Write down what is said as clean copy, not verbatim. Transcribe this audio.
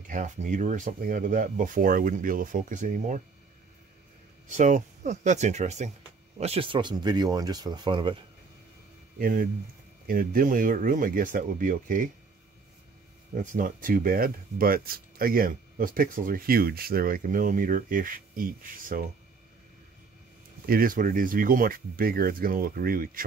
Half meter or something out of that before I wouldn't be able to focus anymore. So that's interesting. Let's just throw some video on just for the fun of it. In a dimly lit room, I guess that would be okay. That's not too bad, but again, those pixels are huge. They're like a millimeter-ish each, so it is what it is. If you go much bigger, it's going to look really